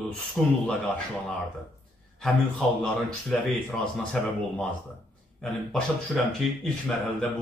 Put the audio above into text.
Susqunluqla qarşılanardı. Həmin xalqların kütləvi etirazına səbəb olmazdı. Yəni başa düşürəm ki, ilk mərhələdə bu